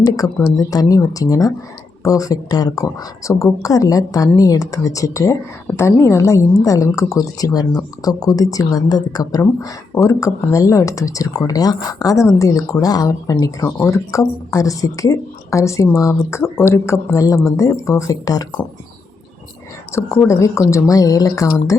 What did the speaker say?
2 cup வந்து தண்ணி வச்சிங்கன்னா பர்ஃபெக்டாக இருக்கும். ஸோ குக்கரில் தண்ணி எடுத்து வச்சுட்டு தண்ணி நல்லா இந்த அளவுக்கு கொதித்து வரணும். ஸோ கொதித்து வந்ததுக்கப்புறம் 1 கப் வெல்லம் எடுத்து வச்சுருக்கோம் இல்லையா, அதை வந்து இது கூட ஆட் பண்ணிக்கிறோம். 1 கப் அரிசி மாவுக்கு 1 கப் வெல்லம் வந்து பர்ஃபெக்டாக இருக்கும். ஸோ கூடவே கொஞ்சமாக ஏலக்காய் வந்து.